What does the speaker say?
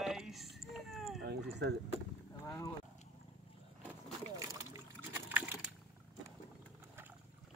Guys. Ang sister.